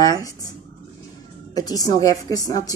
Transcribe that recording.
Maart. Het is nog even natuurlijk.